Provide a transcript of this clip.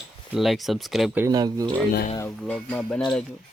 Like, subscribe કરી નાખજો અને વ્લોગમાં બન્યા રહેજો.